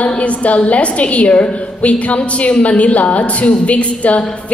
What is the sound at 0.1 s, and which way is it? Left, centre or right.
A woman's voice, left.